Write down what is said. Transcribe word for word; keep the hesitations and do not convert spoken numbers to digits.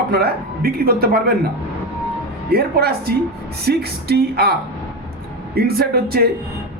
আপনারা বিক্রি করতে পারবেন না। এরপর আসছি সিক্স টি আর ইনসেট হচ্ছে।